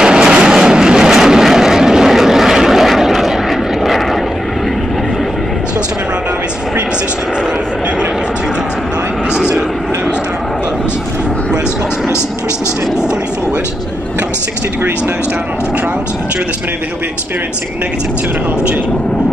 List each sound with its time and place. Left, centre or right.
0.0 s vehicle: right; by 4.2 s centre